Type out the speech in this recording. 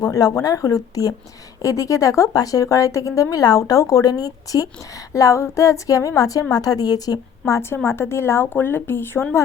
লবণ আর হলুদ দিয়ে। এদিকে দেখো পাশের কড়াইতে কিন্তু আমি লাউটাও করে নিচ্ছি। লাউতে আজকে আমি মাছের মাথা দিয়েছি। মাছের মাথা দিয়ে লাউ করলে ভীষণ ভালো।